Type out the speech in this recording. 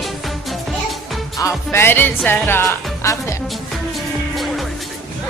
Afərin Zəhra. Arxaya.